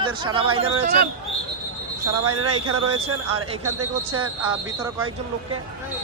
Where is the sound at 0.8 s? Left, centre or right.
Right.